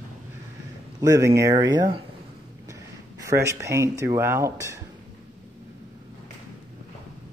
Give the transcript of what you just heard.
Living area, fresh paint throughout.